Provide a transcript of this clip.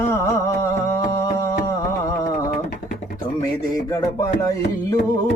9 గడపల ఇల్లు.